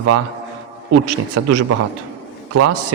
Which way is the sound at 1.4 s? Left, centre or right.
Right.